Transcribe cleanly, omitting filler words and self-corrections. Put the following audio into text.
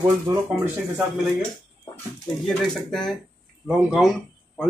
Gold दोनों combination के साथ मिलेंगे। एक ये देख सकते हैं लॉन्ग गाउन।